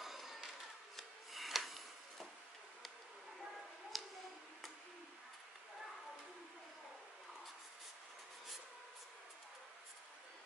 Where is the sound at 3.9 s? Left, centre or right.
Centre.